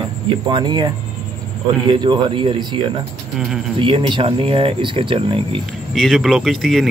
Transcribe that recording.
ये पानी है और ये जो हरी हरी सी है ना, तो ये निशानी है इसके चलने की। ये जो ब्लॉकेज थी ये।